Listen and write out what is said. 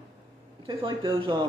It tastes like those